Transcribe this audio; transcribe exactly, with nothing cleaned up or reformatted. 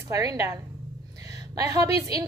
Clarendon. My hobbies include